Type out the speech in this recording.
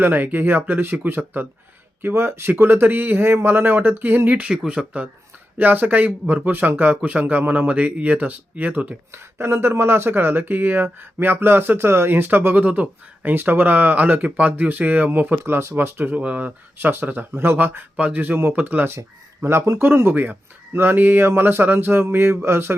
नाही की हे आपल्याला शिकू शकतात किंवा शिकवलं तरी हे मला नाही वाटत की हे नीट शिकू शकतात. म्हणजे असं काही भरपूर शंका कुशंका मनामध्ये येत होते. त्यानंतर मला असं कळालं की मी आपलं असंच इन्स्टा बघत होतो. इन्स्टावर आलं की 5 दिवसीय मोफत क्लास वास्तू शास्त्राचा. म्हणलं वा, 5 दिवसीय मोफत क्लास आहे, मला आपण करून बघूया. आणि मला सरांचं मी सगळं.